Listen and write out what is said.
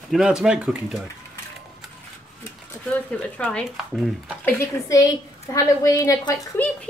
Do you know how to make cookie dough? I can always give it a try. As you can see, for Halloween they're quite creepy.